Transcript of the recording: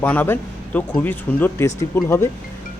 বানাবেন তো খুবই সুন্দর টেস্টিফুল হবে।